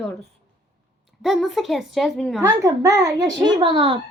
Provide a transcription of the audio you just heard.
Da nasıl keseceğiz bilmiyorum. Kanka ben ya şey bana.